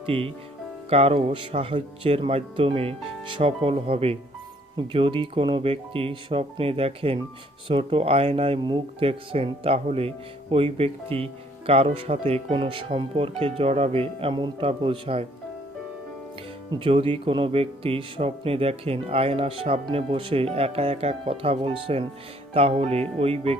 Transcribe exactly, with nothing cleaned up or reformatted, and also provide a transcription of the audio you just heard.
কারো সাহায্যের মাধ্যমে সফল হবে। যদি কোনো ব্যক্তি স্বপ্নে দেখেন ছোট আয়নায় মুখ দেখছেন, তাহলে ওই ব্যক্তি কারো সাথে কোনো সম্পর্কে জড়াবে এমনটা বোঝায়। যদি কোনো ব্যক্তি স্বপ্নে দেখেন আয়নার সামনে বসে একা একা কথা বলছেন, তাহলে ওই ব্যক্তি।